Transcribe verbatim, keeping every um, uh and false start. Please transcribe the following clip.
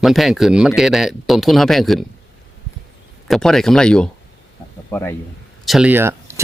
มันแพงขึ้น มันก็เฮ็ดให้ต้นทุนเฮาแพงขึ้นก็พอได้กำไรอยู่ ครับก็พอได้อยู่ เฉลี่ย